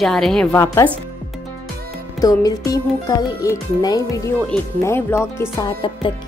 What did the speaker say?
जा रहे हैं वापस। तो मिलती हूँ कल एक नए वीडियो, एक नए व्लॉग के साथ। तब तक।